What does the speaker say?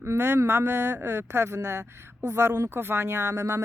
My mamy pewne uwarunkowania, my mamy